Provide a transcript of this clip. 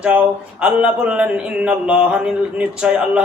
চাও? আল্লাহ বললেন, ইন্নাল্লাহ, নিশ্চয় আল্লাহ।